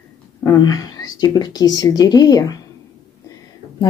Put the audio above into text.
Стебельки сельдерея.